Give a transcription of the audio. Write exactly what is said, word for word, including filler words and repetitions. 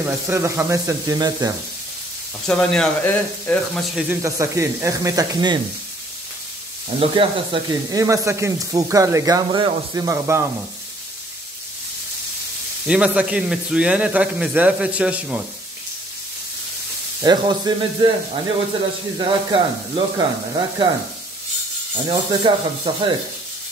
עשרים וחמישה סנטימטר. עכשיו אני אראה איך משחיזים את הסכין, איך מתקנים. אני לוקח את הסכין, אם הסכין דפוקה לגמרי עושים ארבע מאות. אם הסכין מצוינת, רק מזייפת שש מאות. איך עושים את זה? אני רוצה להשחיז רק כאן, לא כאן, רק כאן. אני עושה ככה, משחק.